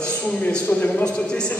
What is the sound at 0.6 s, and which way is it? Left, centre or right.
Speech, left.